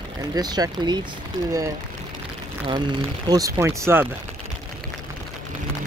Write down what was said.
And this track leads to the Post Point Sub.